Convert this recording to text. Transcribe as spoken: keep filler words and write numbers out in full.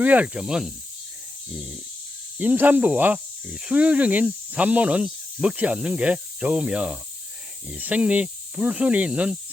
주의할 점은 이 임산부와 이 수유 중인 산모는 먹지 않는 게 좋으며 이 생리 불순이 있는.